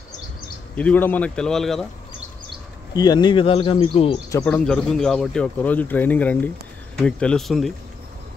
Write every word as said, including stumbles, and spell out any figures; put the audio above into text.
ఇది కూడా మనకు తెలవాలి కదా. ఈ అన్ని విధాలుగా మీకు చెప్పడం జరుగుతుంది కాబట్టి ఒక్కరోజు ట్రైనింగ్ రండి, మీకు తెలుస్తుంది.